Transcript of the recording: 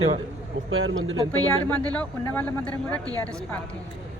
36 మందిలో 36 మందిలో ఉన్న వాళ్ళమందరం కూడా టీఆర్ఎస్ పార్టీ.